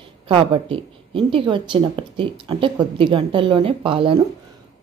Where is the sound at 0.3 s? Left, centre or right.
Right.